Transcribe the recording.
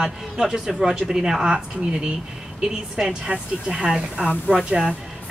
Not just of Roger, but in our arts community. It is fantastic to have Roger.